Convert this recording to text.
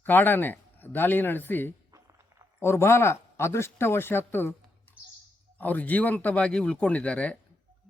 ಕಾಡಾನೆ ದಾಳಿ ನಡೆಸಿ ಅವರು ಬಹಳ ಅದೃಷ್ಟವಶಾತ್ತು ಅವರು ಜೀವಂತವಾಗಿ ಉಳ್ಕೊಂಡಿದ್ದಾರೆ.